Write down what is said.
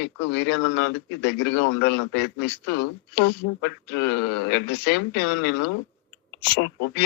ఎక్కువ వీరేంద్రనాథ్కి దగ్గరగా ఉండాలని ప్రయత్నిస్తూ, but at the same time నేను సార్.